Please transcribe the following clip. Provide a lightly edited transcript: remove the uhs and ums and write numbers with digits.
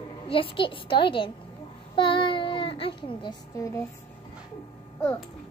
Let's get started. But I can just do this. Oh.